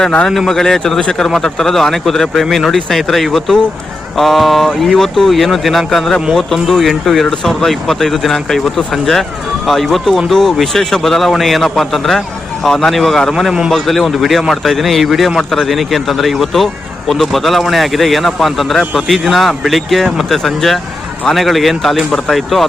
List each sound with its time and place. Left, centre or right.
0.0 s a man's voice: centre
0.3 s a man's voice: centre
13.3 s a man's voice: centre
13.7 s a man's voice: centre